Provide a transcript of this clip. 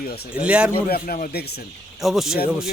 Layer মুরগি আপনি আমার দেখছেন। অবশ্যই অবশ্যই।